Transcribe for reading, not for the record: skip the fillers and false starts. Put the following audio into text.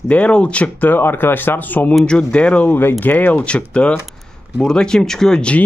Daryl çıktı arkadaşlar. Somuncu Daryl ve Gale çıktı. Burada kim çıkıyor?